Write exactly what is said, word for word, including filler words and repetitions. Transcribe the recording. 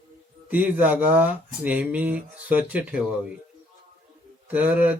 ती जागा नेहमी स्वच्छ ठेवावी. तर.